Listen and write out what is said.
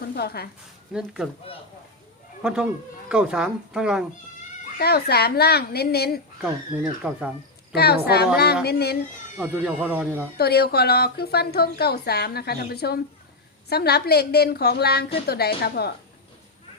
คุณพ่อคะ เล่นกับ พันธง93ทั้งล่าง 93ล่างเน้น เก้านี่93 ๆ93ล่างเน้น เอาตัวเดียวคอรอนี่ละ ๆตัวเดียวคอรอคือฟันธง93นะคะท่านผู้ชม สำหรับเลขเด่นของล่างคือตัวใดคะพ่อ